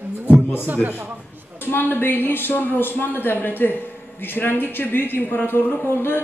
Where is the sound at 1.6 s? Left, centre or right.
Left.